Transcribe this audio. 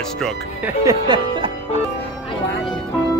Struck.